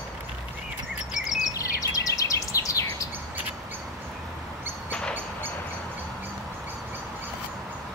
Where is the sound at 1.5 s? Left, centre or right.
Left.